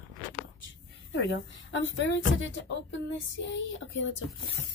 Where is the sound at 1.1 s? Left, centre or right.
Left.